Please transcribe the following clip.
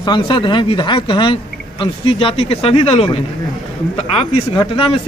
सांसद हैं, विधायक हैं, अनुसूचित जाति के सभी दलों में हैं, तो आप इस घटना में।